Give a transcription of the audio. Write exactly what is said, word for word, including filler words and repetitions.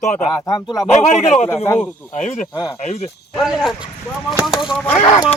तो आता. हा, थांब तुला भाऊ कोण आहे लय भारी गेलो का तुम्ही भाऊ? तुला सांगतो तू. हा, येऊ दे. हा. हा, येऊ दे.